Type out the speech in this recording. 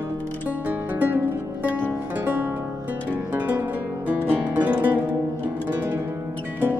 (no speech)